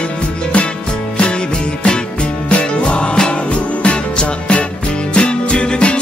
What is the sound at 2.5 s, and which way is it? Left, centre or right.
Music, left.